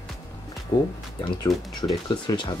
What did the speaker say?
그리고 양쪽 줄의 끝을 잡.